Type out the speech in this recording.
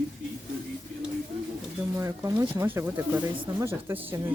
Думаю, комусь може бути корисно, може, хтось ще не.